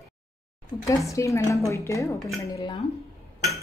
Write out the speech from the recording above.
Cooker steam எல்லாம் போயிட்டு open பண்ணிடலாம்.